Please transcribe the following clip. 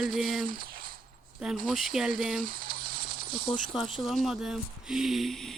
Geldim. Ben hoş geldim. Hoş karşılanmadım.